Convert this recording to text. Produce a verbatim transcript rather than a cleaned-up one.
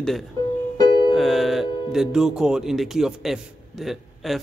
The, uh, the Do chord in the key of F, the F.